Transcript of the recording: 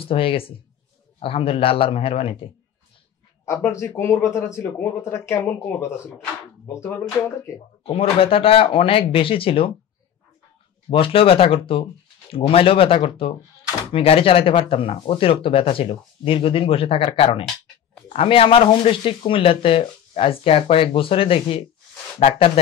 হয়ে গেছি আলহামদুলিল্লাহ, আল্লাহর মেহেরবানিতে। আপনার যে কোমর ব্যথাটা ছিল, কোমর ব্যথাটা কেমন কোমর ব্যথা ছিল বলতে পারবেন কি আমাদেরকে? কোমর ব্যথাটা অনেক বেশি ছিল, বসলেও ব্যথা করতো, ঘুমাইলেও ব্যথা করতো, আমি গাড়ি চালাতে পারতাম না, অতিরিক্ত ব্যথা ছিল দীর্ঘদিন বসে থাকার কারণে। আমি আমার হোম ডিস্ট্রিক্ট কুমিল্লাতে আজকে কয়েক বছরে দেখি ডাক্তার।